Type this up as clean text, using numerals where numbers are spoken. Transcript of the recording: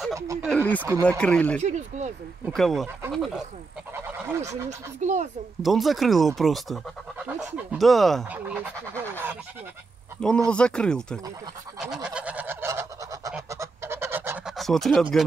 Лиску накрыли. Что у него с глазом? У кого? У Ольха. Боже, у него что-то с глазом. Да он закрыл его просто. Точно? Да. Ой, я испугалась, кошмар. Он его закрыл так. Я так испугалась. Смотри, отгоняет.